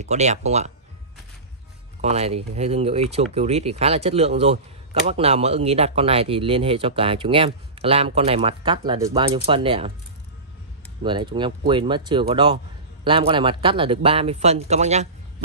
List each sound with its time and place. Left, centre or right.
0.0 s speech: right
2.0 s speech: centre
11.0 s speech: centre